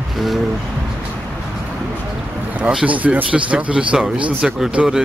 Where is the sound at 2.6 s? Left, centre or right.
Centre.